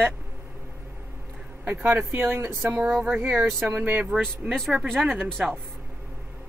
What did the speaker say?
I caught a feeling that somewhere over here someone may have misrepresented themselves.